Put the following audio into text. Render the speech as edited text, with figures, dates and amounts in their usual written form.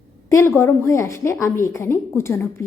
তেল গরম হয়ে আসলে আমি এখানে কুচানো।